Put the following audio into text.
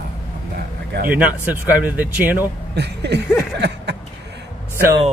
I'm not. I got You're not subscribed to the channel? So.